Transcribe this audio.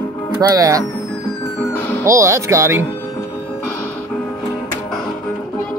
Try that. Oh, that's got him.